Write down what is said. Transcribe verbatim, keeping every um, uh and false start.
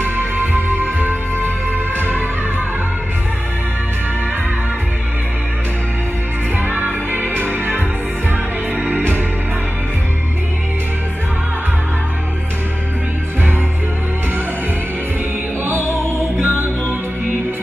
Die Augen und gibt.